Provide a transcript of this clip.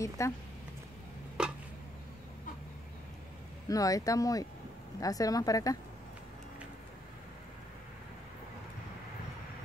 No, ahí está muy... Hacerlo más para acá.